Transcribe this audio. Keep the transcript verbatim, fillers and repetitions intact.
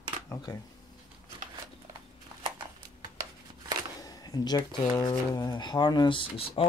Okay. Injector harness is off.